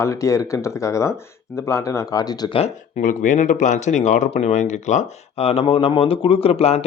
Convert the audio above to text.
குவாலிட்டியாக இருக்குன்றதுக்காக தான் இந்த பிளான்ட்டை நான் காட்டிகிட்ருக்கேன். உங்களுக்கு வேணுன்ற பிளான்ட்ஸை நீங்கள் ஆர்டர் பண்ணி வாங்கிக்கலாம். நம்ம வந்து கொடுக்குற பிளான்ட்.